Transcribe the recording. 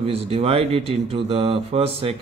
Divide it into the first, second.